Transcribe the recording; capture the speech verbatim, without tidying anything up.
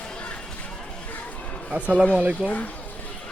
আসসালামু আলাইকুম।